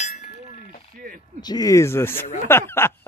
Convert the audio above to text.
Holy shit. Jesus.